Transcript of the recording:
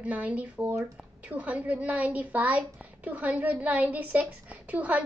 294, 295, 296, 200.